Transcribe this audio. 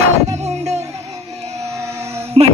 പൂണ്ടു.